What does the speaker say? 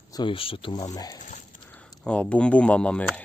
Co jeszcze tu mamy? O, bumbuma mamy.